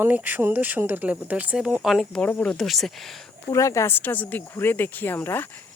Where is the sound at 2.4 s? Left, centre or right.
Centre.